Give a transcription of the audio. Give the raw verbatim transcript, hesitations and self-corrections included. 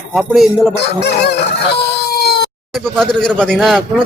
அப்படியே இதில் பார்த்தோம்னா இப்போ பார்த்துட்டு இருக்கிற பார்த்தீங்கன்னா.